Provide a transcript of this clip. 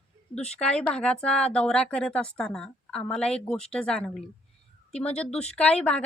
दुष्काळी भागाचा दौरा करत असताना आम्हाला एक गोष्ट जाणवली, ती म्हणजे दुष्काळी भागात.